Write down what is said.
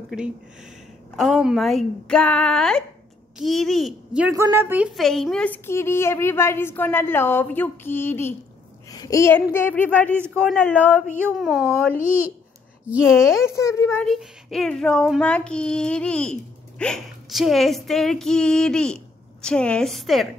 Oh my God. Kitty, you're gonna be famous, Kitty. Everybody's gonna love you, Kitty. And everybody's gonna love you, Molly. Yes, everybody. Roma, Kitty. Chester, Kitty. Chester.